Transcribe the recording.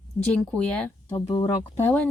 Dziękuję. To był rok pełen.